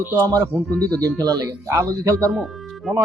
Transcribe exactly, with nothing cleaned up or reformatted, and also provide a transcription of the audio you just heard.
তো আমার phone tone দিত গেম খেলার লাগে, আদৌ কি খেলতাম মনে।